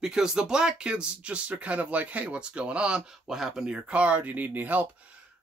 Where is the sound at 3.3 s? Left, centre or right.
Centre.